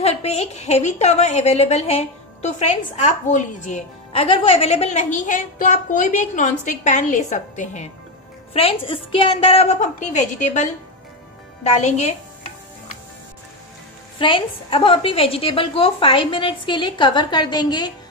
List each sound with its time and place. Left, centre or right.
0.0 s a woman's voice: centre
14.1 s a woman's voice: centre